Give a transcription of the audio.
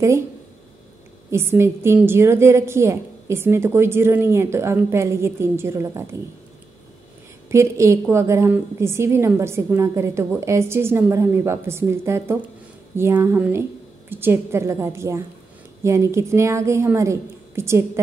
करें, इसमें 3 जीरो दे रखी है, इसमें तो कोई जीरो नहीं है, तो हम पहले ये 3 जीरो लगा देंगे। फिर एक को अगर हम किसी भी नंबर से गुणा करें तो वो as it is number हमें वापस मिलता है, तो यहाँ हमने 75 लगा दिया, यानी कितने आ गए हमारे 75।